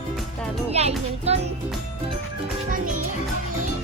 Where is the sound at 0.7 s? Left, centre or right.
Right.